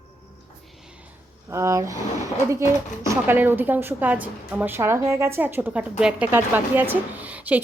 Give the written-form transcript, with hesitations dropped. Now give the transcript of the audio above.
আর এদিকে সকালের অধিকাংশ কাজ আমার সারা হয়ে গেছে, আর ছোটোখাটো দু একটা কাজ বাকি আছে, সেই।